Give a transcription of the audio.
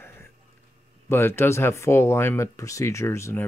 But it does have full alignment procedures and